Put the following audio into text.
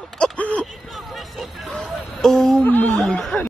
Oh my.